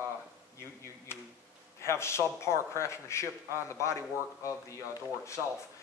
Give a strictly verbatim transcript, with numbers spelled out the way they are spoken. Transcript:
Uh, you, you, you have subpar craftsmanship on the bodywork of the uh, door itself.